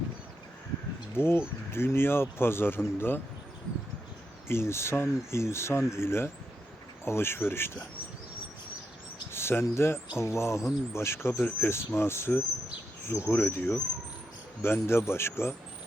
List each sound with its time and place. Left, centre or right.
1.1 s speech: left
4.4 s speech: left
9.3 s speech: left